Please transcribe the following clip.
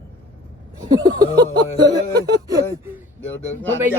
เฮ้ยเฮ้ยเดี๋ยวงาน มันเป็น